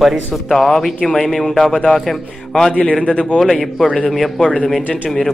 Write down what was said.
பரிசுத்த ஆவிக்கு மகிமை உண்டாவதாக. ஆதியில் இருந்தது போல இப்பொழுதும் எப்பொழுதும் என்றென்றும்.